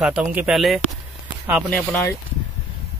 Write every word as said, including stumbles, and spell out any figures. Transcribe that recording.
दिखाता हूँ कि पहले आपने अपना।